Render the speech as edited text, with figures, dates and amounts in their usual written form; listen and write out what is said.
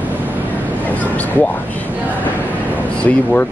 And some squash. I'll see where